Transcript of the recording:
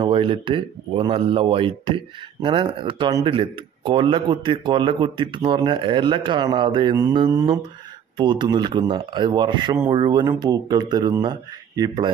Violet, നല്ല white, ഇങ്ങനെ കണ്ടില്ലേ? കൊല കുത്തിട്ടെന്ന് പറഞ്ഞാൽ ഇല കാണാതെ എന്നെന്നും പൂത്തു നിൽക്കുന്ന, അത് വർഷം മുഴുവനും പൂക്കൾ തരുന്ന ഈ പ്ലാന്റ്.